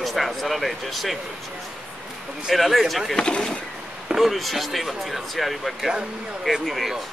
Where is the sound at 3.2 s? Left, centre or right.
Centre.